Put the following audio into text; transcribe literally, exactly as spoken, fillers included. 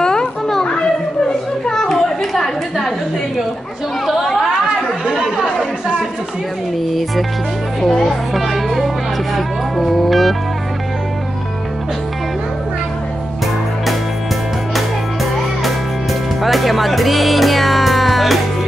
Não. No carro, é verdade, verdade, eu tenho. Juntou? Ai, verdade, verdade. A mesa, que fofa que ficou. Olha aqui a madrinha.